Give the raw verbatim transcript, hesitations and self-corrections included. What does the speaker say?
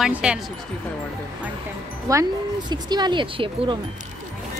One ten. Sixty five one ten. One ten one sixty वाली अच्छी है पूरों में।